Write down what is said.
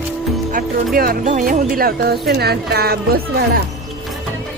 આ ટ્રોલી અડધો અહીંયા સુધી લાવતા હશે ને આ બસ વાળા.